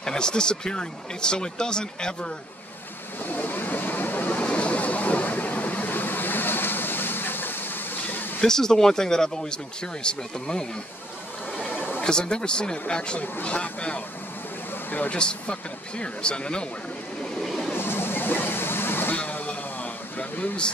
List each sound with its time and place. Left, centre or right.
0.0 s speech: centre
3.3 s a sound: left
8.4 s speech: centre
11.7 s a sound: left
12.0 s speech: centre
14.9 s speech: left
15.1 s speech: centre
17.4 s vehicle: centre
17.7 s waterfall: left
19.1 s vehicle: left